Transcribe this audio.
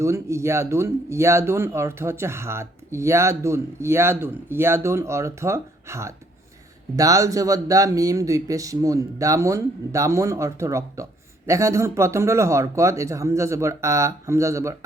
ইয়াদুন, ইয়াদুন অর্থ হচ্ছে হাত। ইয়াদুন, ইয়াদুন, ইয়াদুন অর্থ হাত। দাল জবর দা, মিম দুই পেশ মুন, দামুন, দামুন অর্থ রক্ত। এখানে দেখুন প্রথমটা হলো হরকত, এই যে হামজা জবর আ, হামজা জবর।